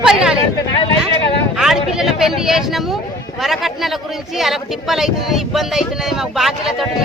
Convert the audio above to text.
ఆడపిల్లల పెళ్లి చేసినాము. వరకట్నాల గురించి అలా తిప్పలు అవుతున్నది, ఇబ్బంది అవుతున్నది మాకు బాకీలతో.